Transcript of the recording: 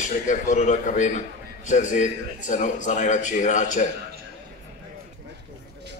Šli ke vchodu do kabin převzít cenu za nejlepší hráče.